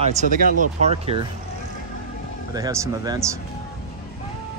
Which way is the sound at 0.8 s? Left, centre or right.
Centre.